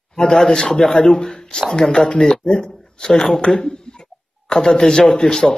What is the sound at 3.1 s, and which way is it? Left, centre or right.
Speech, centre.